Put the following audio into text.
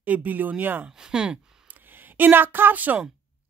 a billionaire. In her caption,